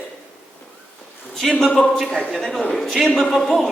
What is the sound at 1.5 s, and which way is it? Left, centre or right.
A man's voice, centre.